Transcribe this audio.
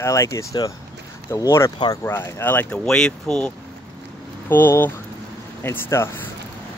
I like is the water park ride. I like the wave pool and stuff.